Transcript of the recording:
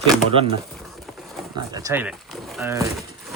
เช่นโมดอนนะ น่าจะใช่แหละเออ